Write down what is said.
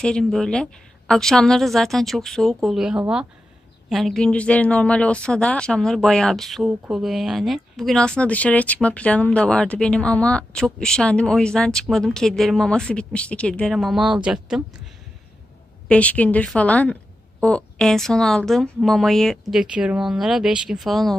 Serin böyle. Akşamları zaten çok soğuk oluyor hava. Yani gündüzleri normal olsa da akşamları bayağı bir soğuk oluyor yani. Bugün aslında dışarıya çıkma planım da vardı benim ama çok üşendim. O yüzden çıkmadım. Kedilerin maması bitmişti. Kedilere mama alacaktım. 5 gündür falan o en son aldığım mamayı döküyorum onlara. 5 gün falan oldu.